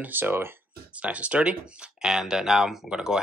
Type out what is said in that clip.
So it's nice and sturdy. And now I'm going to go